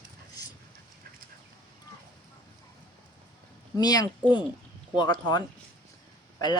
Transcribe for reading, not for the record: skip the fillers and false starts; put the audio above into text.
เมี่ยงกุ้งคั่วกระท้อน ไปแล้ว